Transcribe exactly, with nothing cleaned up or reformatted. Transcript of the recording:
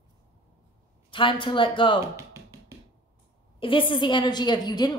Time to let go. This is the energy of you didn't